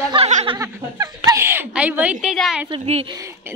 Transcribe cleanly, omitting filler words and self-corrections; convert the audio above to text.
आई बहुत तेज आए सबकी।